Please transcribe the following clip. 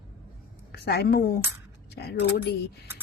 สายมูจะรู้ดี